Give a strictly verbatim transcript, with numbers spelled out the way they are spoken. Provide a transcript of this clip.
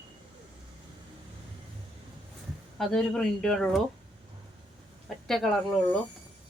അതൊരു പ്രിന്റേ ഉള്ളൂ, ഒറ്റ കളറിലുള്ളൂ.